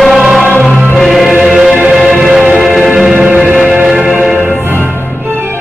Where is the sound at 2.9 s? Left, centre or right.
Centre.